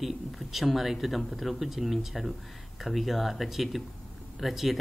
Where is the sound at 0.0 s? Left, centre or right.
Centre.